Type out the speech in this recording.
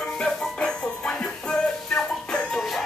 Remember pesos when you plugged in with petrol.